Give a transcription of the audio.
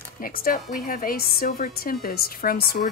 Next up, we have a Silver Tempest from Sword